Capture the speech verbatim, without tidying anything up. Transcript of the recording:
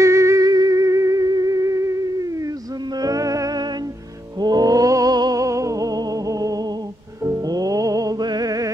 Пізненько.